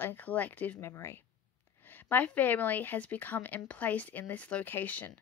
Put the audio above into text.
and collective memory. My family has become emplaced in this location.